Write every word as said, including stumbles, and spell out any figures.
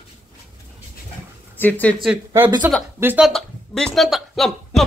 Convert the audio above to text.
Sit, sit, sit. হ্যাঁ, বিছনাটা, বিছনাটা, বিছনাটা, নাম, নাম।